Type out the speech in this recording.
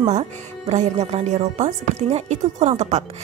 Berakhirnya perang di Eropa sepertinya itu kurang tepat.